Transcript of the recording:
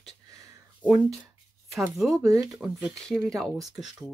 Und verwirbelt und wird hier wieder ausgestoßen.